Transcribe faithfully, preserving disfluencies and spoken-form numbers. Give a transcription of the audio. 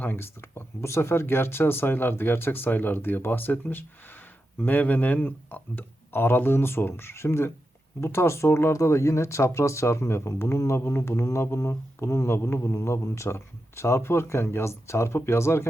Hangisidir? Bakın bu sefer gerçel sayılar, gerçek sayılar diye bahsetmiş. M ve N'nin aralığını sormuş. Şimdi bu tarz sorularda da yine çapraz çarpım yapın. Bununla bunu, bununla bunu, bununla bunu, bununla bunu çarpın. Çarparken yaz, çarpıp yazarken.